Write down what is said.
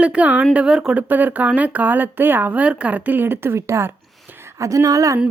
உங்களுக்கு ஆண்டவர் கொடுப்பதற்கான காலத்தை அவர் கரத்தில் எடுத்து விட்டார். அதனால்.